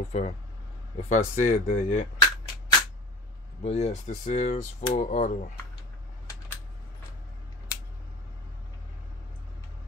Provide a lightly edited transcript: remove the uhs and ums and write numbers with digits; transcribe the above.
If I said that yet. But yes, this is full auto.